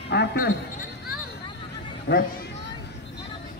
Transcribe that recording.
Oke. Yes.